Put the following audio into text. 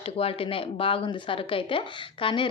క్వాలిటీనే బాగుంది సరుకు అయితే. కానీ.